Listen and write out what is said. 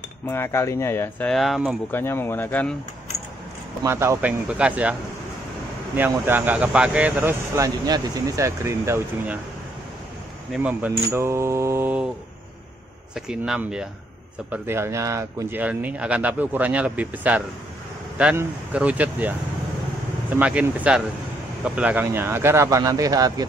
Mengakalinya ya, saya membukanya menggunakan mata obeng bekas ya. Ini yang udah nggak kepake, terus selanjutnya di sini saya gerinda ujungnya. Ini membentuk segi 6 ya, seperti halnya kunci L ini, akan tapi ukurannya lebih besar dan kerucut ya, semakin besar ke belakangnya. Agar apa? Nanti saat kita